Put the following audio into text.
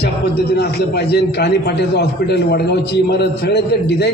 पद्धतीनं असलं पाहिजे. कान्हे फाट्याचं हॉस्पिटल, वडगावची इमारत, सगळ्याचं डिझाईन.